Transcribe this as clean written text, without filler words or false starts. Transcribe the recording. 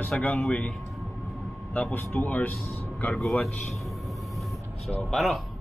Sa gangway, tapos 2 hours cargo watch. So, paano?